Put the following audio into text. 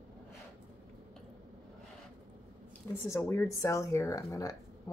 This is a weird cell here. I'm gonna